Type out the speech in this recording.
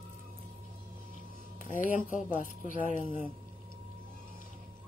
А я ем колбаску жареную.